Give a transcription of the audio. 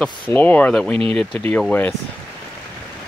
The floor that we needed to deal with.